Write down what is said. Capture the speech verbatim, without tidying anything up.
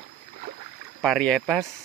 Varietas.